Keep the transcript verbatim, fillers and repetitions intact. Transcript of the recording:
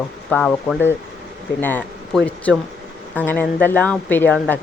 പാവക്കൊണ്ട് പിന്നെ പൊരിച്ചും അങ്ങനെ എന്തെല്ലാം ഉപ്പേരികളുണ്ടാക്കും.